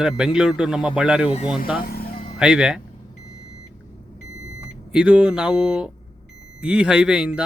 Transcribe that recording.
ಅಂದರೆ ಬೆಂಗಳೂರು ಟು ನಮ್ಮ ಬಳ್ಳಾರಿ ಹೋಗುವಂಥ ಹೈವೇ ಇದು. ನಾವು ಈ ಹೈವೇಯಿಂದ.